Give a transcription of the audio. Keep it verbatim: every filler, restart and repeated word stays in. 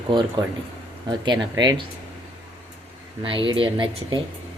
కోరుకోండి. ఓకేనా ఫ్రెండ్స్? నా వీడియో నచ్చితే.